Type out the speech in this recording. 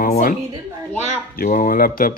Want one? Yeah. You want one laptop?